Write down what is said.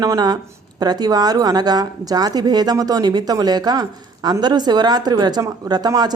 ప్రతివారు అనగా జాతి భేదముతో నిమిత్తము లేక అందరూ శివరాత్రి వ్రతమాచ.